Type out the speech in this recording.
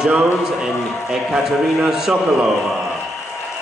Jones and Ekaterina Sokolova.